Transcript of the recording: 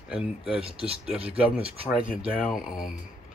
And as the government's cracking down on